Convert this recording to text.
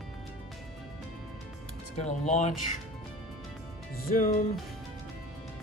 It's going to launch Zoom.